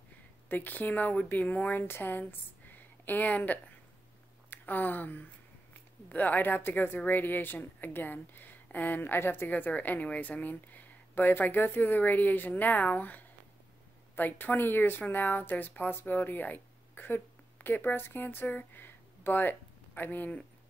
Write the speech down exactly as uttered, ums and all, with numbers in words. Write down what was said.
The chemo would be more intense, and um, the, I'd have to go through radiation again, and I'd have to go through it anyways, I mean. But if I go through the radiation now, like twenty years from now, there's a possibility I could get breast cancer, but, I mean,